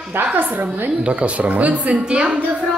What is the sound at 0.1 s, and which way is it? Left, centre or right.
Speech, right.